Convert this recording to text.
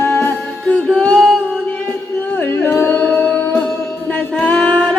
그 고운 입술로 날 사랑.